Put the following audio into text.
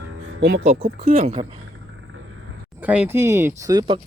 องค์ประกอบครบเครื่องครับ ใครที่ซื้อประ